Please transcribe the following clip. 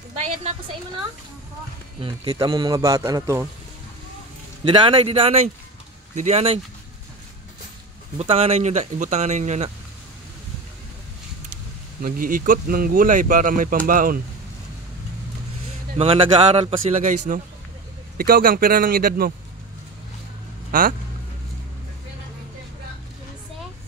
Bayad na ako sa imo, no? Kita mo mga bata na to. Didaanay, didaanay. Didianay. Butangan na inyo, butangan na inyo na. Nag-iikot ng gulay para may pambaon. Mga nag-aaral pa sila guys, no? Ikaw gang, pira ng edad mo? Ha? 15.